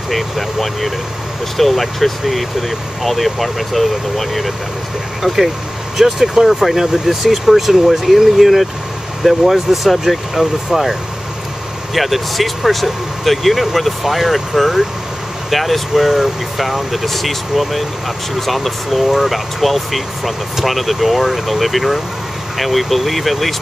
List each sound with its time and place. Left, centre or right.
0.1 s speech: centre
6.4 s speech: centre